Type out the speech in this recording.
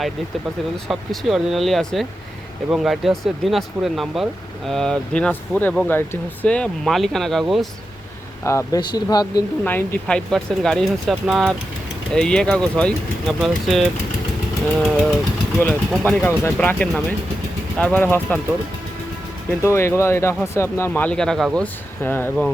Light দেখতে পাচ্ছেন, সব কিছুই অরিজিনালি আছে। এবং গাড়িটি হচ্ছে দিনাজপুরের নাম্বার, দিনাজপুর। এবং গাড়িটি হচ্ছে মালিকানা কাগজ। বেশিরভাগ কিন্তু 95% গাড়ি হচ্ছে আপনার ইয়ে কাগজ হয়, আপনার হচ্ছে কী বলে কোম্পানি কাগজ হয় ব্রাকের নামে, তারপরে হস্তান্তর। কিন্তু এগুলো এটা হচ্ছে আপনার মালিকানা কাগজ এবং।